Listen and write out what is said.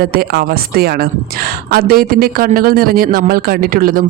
അവസ്ഥയാണ്. അദ്ദേഹത്തിന്റെ കണ്ണുകൾ നിറഞ്ഞ് നമ്മൾ കണ്ടിട്ടുള്ളതും.